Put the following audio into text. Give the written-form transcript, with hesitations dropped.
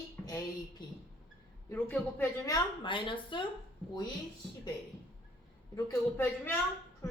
2ab 이렇게 곱해주면 마이너스 5, 2, 10a 이렇게 곱해주면.